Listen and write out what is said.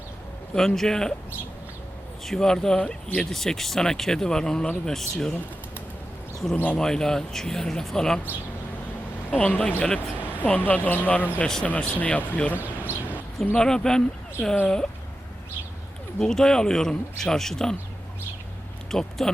Önce civarda 7-8 tane kedi var, onları besliyorum. Kuru mamayla, ciğerle falan. Onda gelip onda da onların beslemesini yapıyorum. Bunlara ben buğday alıyorum çarşıdan. Toptan.